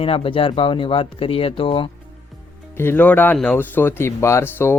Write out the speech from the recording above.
બજાર ભાવની વાત કરીએ તો ભિલોડા 900થી 1200.